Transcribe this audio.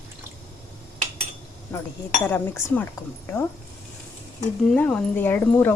ನೋಡಿ, ಈ ಥರ ಮಿಕ್ಸ್ ಮಾಡ್ಕೊಂಬಿಟ್ಟು ಇದನ್ನ ಒಂದು 2-3.